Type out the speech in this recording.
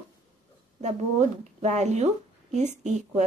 The both value is equal.